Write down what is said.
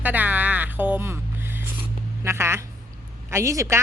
กฎาคม นะคะ29